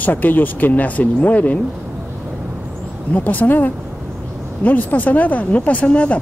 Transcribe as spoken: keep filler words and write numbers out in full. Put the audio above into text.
Aquellos que nacen y mueren, no pasa nada. No les pasa nada, no pasa nada.